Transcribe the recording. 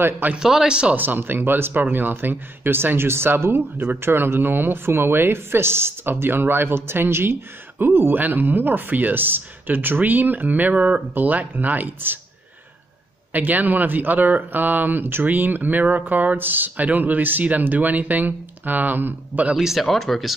I thought I saw something, but it's probably nothing. Yosenju Sabu, the Return of the Normal, Fuma Wei, Fist of the Unrivaled Tenji. Ooh, and Morpheus, the Dream Mirror Black Knight. Again, one of the other Dream Mirror cards. I don't really see them do anything, but at least their artwork is